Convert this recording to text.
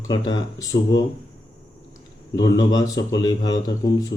কাটা শুভ। ধন্যবাদ, সকলেই ভালো থাকুন।